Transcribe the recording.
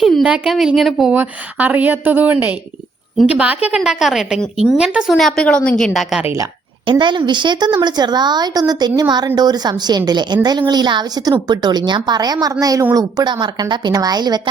ഉണ്ടാക്കാൻ ഇങ്ങനെ പോവാ അറിയാത്തത് കൊണ്ടേ. എനിക്ക് ബാക്കിയൊക്കെ ഉണ്ടാക്കാൻ അറിയട്ടെ, ഇങ്ങനത്തെ സുനാപ്പികളൊന്നും എനിക്ക് ഉണ്ടാക്കാൻ അറിയില്ല. എന്തായാലും വിഷയത്തിൽ നമ്മൾ ചെറുതായിട്ടൊന്ന് തെന്നി മാറുണ്ടോ ഒരു സംശയം ഉണ്ടല്ലേ. എന്തായാലും നിങ്ങൾ ഇതിൽ ആവശ്യത്തിന് ഉപ്പിട്ടോളി. ഞാൻ പറയാൻ മറന്നായാലും നിങ്ങൾ ഉപ്പിടാൻ മറക്കണ്ട. പിന്നെ വായിൽ വെക്കാൻ.